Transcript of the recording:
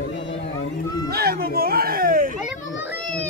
Allez, Momo, allez! Allez, Momo!